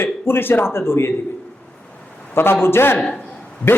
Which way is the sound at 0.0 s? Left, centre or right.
Left.